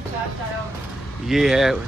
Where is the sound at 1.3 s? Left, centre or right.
Centre.